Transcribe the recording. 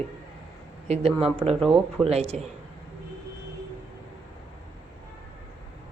એકદમ આપણો રવો ફૂલાઈ જાય.